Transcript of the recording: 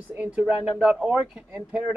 Into random.org and pair it.